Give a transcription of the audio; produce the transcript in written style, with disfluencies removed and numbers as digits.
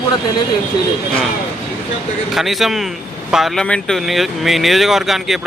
కూడా తెలియదు, ఏం చేయలేదు. కనీసం పార్లమెంటు మీ నియోజకవర్గానికి.